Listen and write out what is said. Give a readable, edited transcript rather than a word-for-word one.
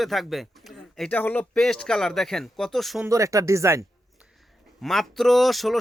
থাকবে। এটা হলো পেস্ট কালার, দেখেন কত সুন্দর একটা ডিজাইন, মাত্র 16।